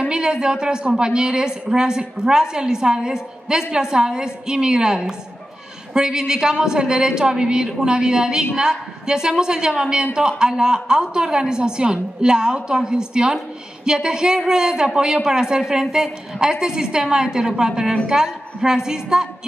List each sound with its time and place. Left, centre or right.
0.1 s a woman's voice: centre